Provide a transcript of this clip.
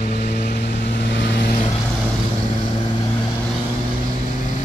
(no speech)